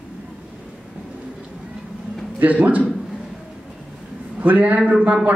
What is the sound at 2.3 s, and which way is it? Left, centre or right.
Speech, right.